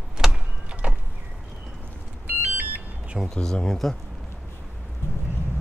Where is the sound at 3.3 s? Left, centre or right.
Centre.